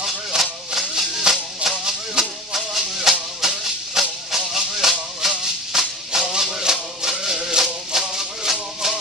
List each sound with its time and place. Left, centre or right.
0.4 s music: centre